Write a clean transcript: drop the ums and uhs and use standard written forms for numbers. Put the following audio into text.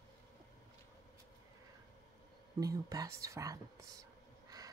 New best friends.